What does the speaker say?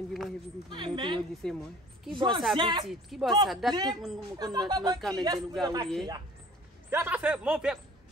Ki manje pou pitit mwen, epi yo di se mwen. Ki bò sa pitit? Ki bò sa? Dat tout moun konn mant Kamèn se lougawou li ye. Ya ta fè move.